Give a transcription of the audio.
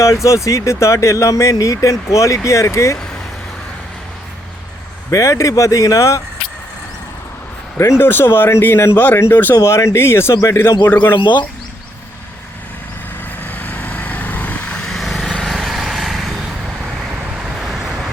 Also சீட்டு thought எல்லாமே NEET and குவாலிட்டியாக இருக்குது. பேட்ரி பார்த்தீங்கன்னா 2 வருஷம் வாரண்டி நண்பா, 2 வருஷம் warranty. SF battery தான் போட்டிருக்கோம் நம்ம.